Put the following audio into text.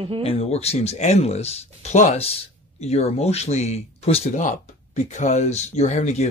And the work seems endless. Plus, you're emotionally twisted up because you're having to give